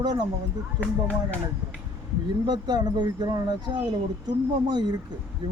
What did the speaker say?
கூட நம்ம வந்து துன்பமாக நினைக்கிறோம். இன்பத்தை அனுபவிக்கிறோம்னு நினச்சா அதில் ஒரு துன்பமும் இருக்குது.